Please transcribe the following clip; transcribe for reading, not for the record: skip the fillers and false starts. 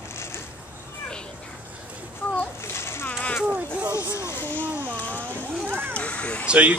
Oh, this is cool, Mom. So you